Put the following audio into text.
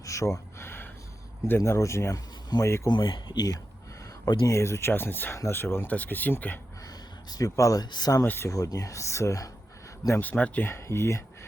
Що день народження моєї куми і однієї з учасниць нашої волонтерської сімки співпали саме сьогодні з днем смерті її.